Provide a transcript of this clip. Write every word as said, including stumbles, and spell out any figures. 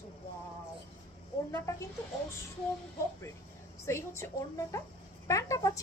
Wow, ওড়নাটা কিন্তু অসম্ভব প্রিটি। সো এই হচ্ছে ওড়নাটা, প্যান্টটা পাচ্ছি।